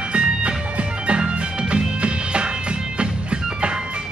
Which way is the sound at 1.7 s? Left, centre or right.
Right.